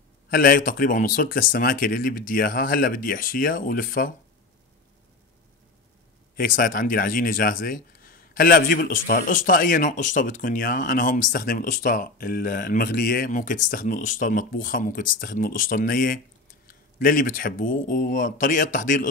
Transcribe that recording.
هلا هيك تقريبا وصلت للسماكة اللي بدي إياها. هلا بدي احشيها ولفها. هيك صارت عندي العجينة جاهزة. هلا بجيب القشطة، القشطة اي نوع قشطة بدكم اياه، أنا هون مستخدم القشطة المغلية، ممكن تستخدموا القشطة المطبوخة، ممكن تستخدموا القشطة النية، للي بتحبوه. وطريقة تحضير.